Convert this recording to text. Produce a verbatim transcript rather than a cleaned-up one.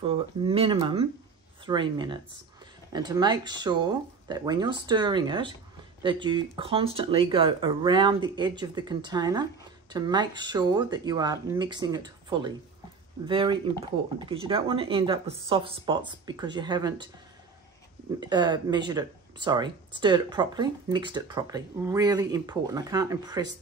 For minimum three minutes. And to make sure that when you're stirring it, that you constantly go around the edge of the container to make sure that you are mixing it fully. Very important, because you don't want to end up with soft spots because you haven't uh, measured it, sorry, stirred it properly, mixed it properly. Really important. I can't impress